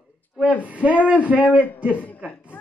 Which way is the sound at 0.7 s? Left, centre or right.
Right.